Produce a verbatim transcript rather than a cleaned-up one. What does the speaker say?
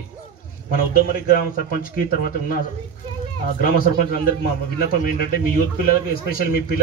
మన ఉద్దమర్రి గ్రామ సర్పంచ్కి, తర్వాత ఉన్న ఆ గ్రామ సర్పంచ్ అందరికీ మా విన్నపం ఏంటంటే, మీ యూత్ పిల్లలకి, ఎస్పెషల్ మీ పిల్లలు.